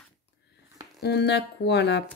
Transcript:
On a quoi là?